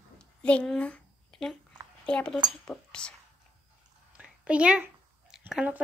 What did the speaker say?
Thing, you know, the Apple whoops. But yeah, kind of looks.